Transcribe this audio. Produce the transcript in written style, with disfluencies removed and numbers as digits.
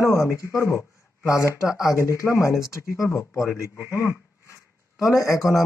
আমি কি করব, প্লাসেরটা আগে লিখলাম, মাইনাসটা কি করব পরে লিখবো, কেমন? তাহলে এখন।